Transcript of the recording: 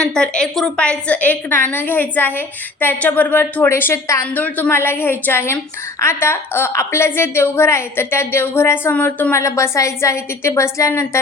नंतर 1 रुपयाचं एक नाणं घ्यायचं आहे, त्याच्याबरोबर थोडेसे तांदूळ तुम्हाला घ्यायचे आहे. आता आपलं जे देवघर आहे तर त्या देवघरासमोर तुम्हाला बसायचं आहे. तिथे बसल्यानंतर.